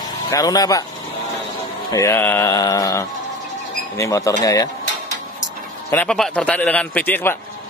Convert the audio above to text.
Karuna, Pak. Ya, ini motornya ya. Kenapa Pak tertarik dengan PCX, Pak?